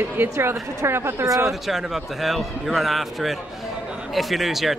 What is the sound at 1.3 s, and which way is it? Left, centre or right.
A man's voice, centre.